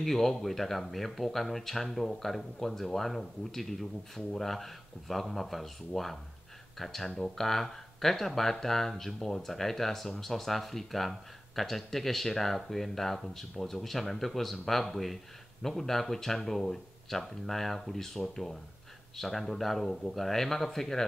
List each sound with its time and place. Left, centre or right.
0.0 s speech: centre